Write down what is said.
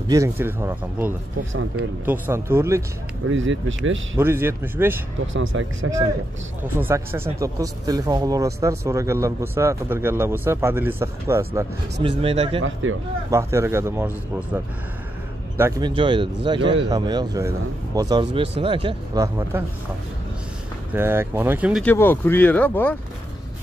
Bering telefon raqam bo'ldi. 94. 94lik. 175. 175. 98 89. 98 89. Telefon qilaverasizlar, so'raganlar bo'lsa, qidirganlar bo'lsa, поделиться qilib qo'yasizlar. Ismingiz nima edi, aka? Baxtiyor. Baxtiyor aka deb murojaat qilasizlar. Dokument joyida dedingiz, aka? Joyida. Hamma yoq joyida. Bozoringiz bersin, aka. Rahmat. Так, mana kimniki bu? Kuryer bu?